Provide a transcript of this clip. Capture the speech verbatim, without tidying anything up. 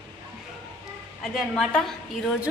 అదే అనమాట ఈరోజు.